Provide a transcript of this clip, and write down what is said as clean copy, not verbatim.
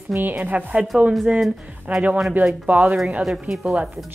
Me and have headphones in, and I don't want to be like bothering other people at the